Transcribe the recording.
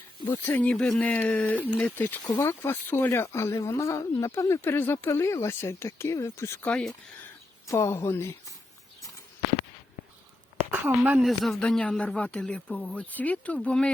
Бо це ніби не тичкова квасоля, але вона, напевно, перезапилилася і таки випускає пагони. А в мене завдання нарвати липового цвіту, бо ми